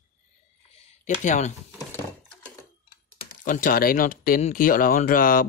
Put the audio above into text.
Tiếp theo này, con trở đấy nó đến ký hiệu là con R.